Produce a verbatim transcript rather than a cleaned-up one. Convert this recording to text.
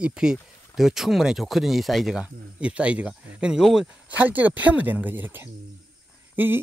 잎이 더 충분히 좋거든요. 이 사이즈가. 음. 잎 사이즈가. 근데 요거 살짝을 펴면 되는 거지, 이렇게. 음. 이,